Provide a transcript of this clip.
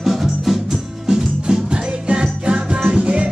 Balikat ka.